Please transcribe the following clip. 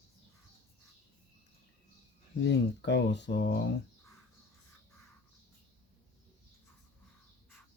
วิ่ง 92